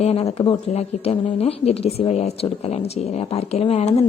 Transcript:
ഞാനതൊക്കെ ബോട്ടിലാക്കിയിട്ട് അങ്ങനെ പിന്നെ DTDC വഴി അയച്ചു കൊടുക്കലാണ് ചെയ്യുന്നത്. അപ്പോൾ ആർക്കെങ്കിലും വേണമെന്നുണ്ടെങ്കിൽ.